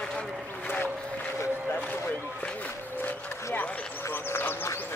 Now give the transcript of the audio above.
But that's the way we came. Yeah. Right. So I'm looking.